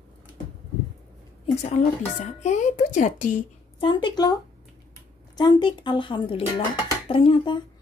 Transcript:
Insya Allah bisa. Itu jadi cantik loh. Cantik, alhamdulillah. Ternyata.